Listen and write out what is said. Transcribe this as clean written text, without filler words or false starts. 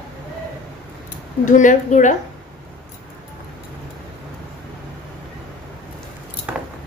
ধনের গুঁড়া।